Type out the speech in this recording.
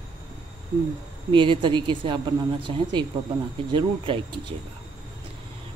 मेरे तरीके से आप बनाना चाहें तो एक बार बना के ज़रूर ट्राई कीजिएगा।